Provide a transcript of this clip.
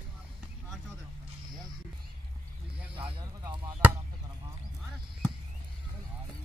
8-14।